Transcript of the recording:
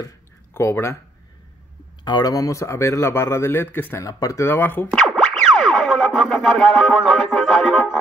Cobra. Ahora vamos a ver la barra de LED que está en la parte de abajo. Traigo la troca cargada con lo necesario.